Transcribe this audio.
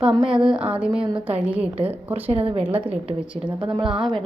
അപ്പോൾ അമ്മ അത് ആദ്യമേ ഒന്ന് കഴുകിയിട്ട് കുറച്ച് നേരം അത് വെള്ളത്തിലിട്ട് വെച്ചിരുന്നു. അപ്പോൾ നമ്മൾ ആ വെള്ളം.